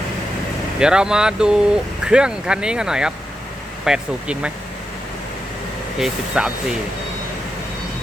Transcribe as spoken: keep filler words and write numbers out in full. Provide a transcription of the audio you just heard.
เดี๋ยวเรามาดูเครื่องคันนี้กันหน่อยครับ แปดสูบจริงไหม เค สิบสาม ซี.